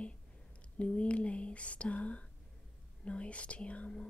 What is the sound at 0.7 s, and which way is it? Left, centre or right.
Speech, left.